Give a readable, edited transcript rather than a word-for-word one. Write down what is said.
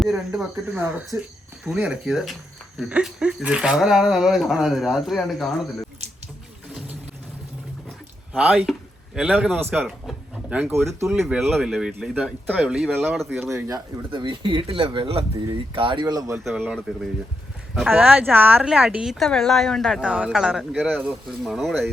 രണ്ട് ബക്കറ്റ് നിറച്ച് തുണി അലക്കിയത്. ഇത് പകലാണ് നല്ലപോലെ കാണാൻ, രാത്രിയാണ് കാണത്തില്ല. ഹായ്, എല്ലാവർക്കും നമസ്കാരം. ഞങ്ങൾക്ക് ഒരു തുള്ളി വെള്ളമില്ല വീട്ടിൽ. ഇത് ഇത്രയേ ഉള്ളൂ. ഈ വെള്ളം കൂടെ തീർന്നു കഴിഞ്ഞാൽ ഇവിടുത്തെ വീട്ടിലെ വെള്ളം തീരും. ഈ കാടി വെള്ളം പോലത്തെ വെള്ളം കൂടെ തീർന്നു കഴിഞ്ഞാൽ. അതാ ജാറിലെ അടിയത്തെ വെള്ളമായോണ്ടാട്ടോ കളറ്. ഭയങ്കര അതോ ഒരു മണോടെ.